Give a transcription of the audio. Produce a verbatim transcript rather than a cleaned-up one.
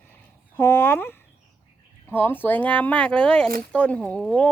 หอม หอมสวยงามมากเลย อันนี้ต้นโห